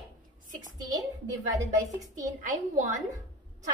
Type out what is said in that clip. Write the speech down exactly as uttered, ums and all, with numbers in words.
sixteen divided by sixteen ay one.